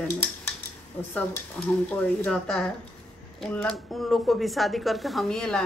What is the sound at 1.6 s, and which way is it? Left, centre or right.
Speech, centre.